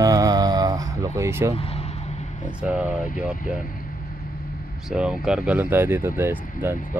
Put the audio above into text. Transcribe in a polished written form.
Location sa Jordan. So magkarga lang tayo dito dahil.